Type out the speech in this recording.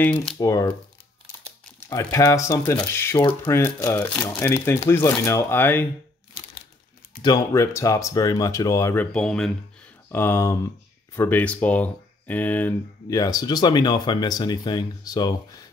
Or I pass something, a short print, you know, anything, please let me know. I don't rip Topps very much at all. I rip Bowman for baseball. And yeah, so just let me know if I miss anything. So.